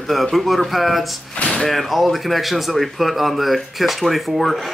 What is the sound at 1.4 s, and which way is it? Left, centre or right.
Speech, left.